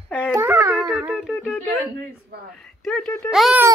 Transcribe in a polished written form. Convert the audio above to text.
Dur.